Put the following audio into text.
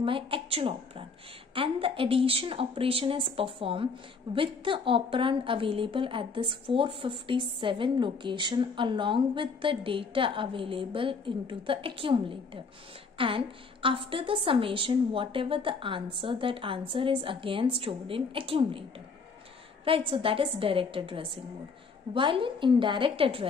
My actual operand, and the addition operation is performed with the operand available at this 457 location along with the data available into the accumulator. And after the summation, whatever the answer, that answer is again stored in accumulator. Right, so that is direct addressing mode. While in indirect addressing